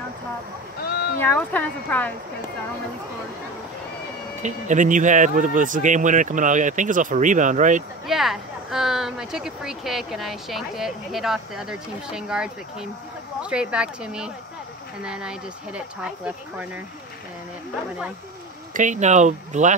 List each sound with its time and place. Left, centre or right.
1.2 s speech: centre
4.4 s speech: right
8.1 s speech: centre
18.7 s speech: right